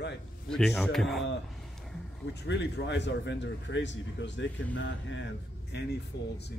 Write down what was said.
Right. Sì, anche. Which really drives our vendor crazy because they cannot have any faults in.